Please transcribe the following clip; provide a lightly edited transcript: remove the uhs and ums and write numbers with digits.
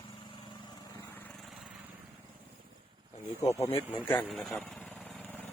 อันนี้ก็เพาะเม็ดเหมือนกันนะครับ